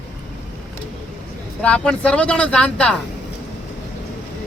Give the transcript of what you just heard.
तर आपण सर्वजण जाणता.